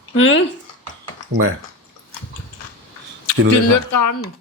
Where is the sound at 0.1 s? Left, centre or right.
Left.